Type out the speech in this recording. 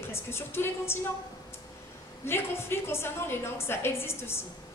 Presque sur tous les continents. Les conflits concernant les langues, ça existe aussi.